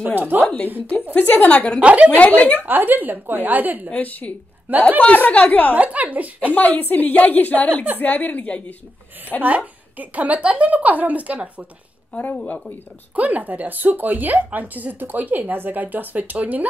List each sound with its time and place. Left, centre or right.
0.0 s a woman's voice: right
1.1 s a woman's voice: left
1.8 s a woman's voice: right
2.1 s speech: left
2.6 s a woman's voice: right
3.9 s a woman's voice: left
4.6 s a woman's voice: right
5.1 s a woman's voice: left
5.8 s a woman's voice: right
6.5 s a woman's voice: left
9.9 s a woman's voice: right
12.1 s a woman's voice: left
13.1 s a woman's voice: right